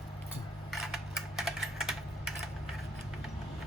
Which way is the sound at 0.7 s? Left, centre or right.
Centre.